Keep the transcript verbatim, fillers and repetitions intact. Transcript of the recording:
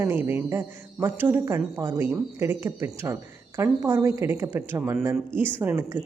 வேண்ட மற்றொரு கண் பார்வையும் கிடைக்கப் பெற்றான். கண் பார்வை கிடைக்கப்பெற்ற மன்னன் ஈஸ்வரனுக்கு.